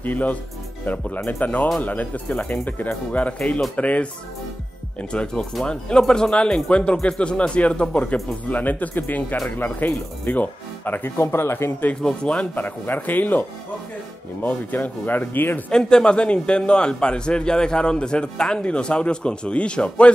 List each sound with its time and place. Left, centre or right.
0.0 s a man's voice: left
5.1 s a man's voice: centre; by 11.7 s left
12.0 s speech: centre
12.6 s speech: left
15.7 s a man's voice: centre